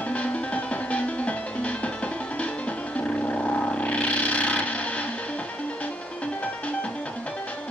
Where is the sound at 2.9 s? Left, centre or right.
Left.